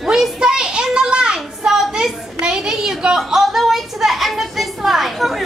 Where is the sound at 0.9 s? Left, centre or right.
Centre.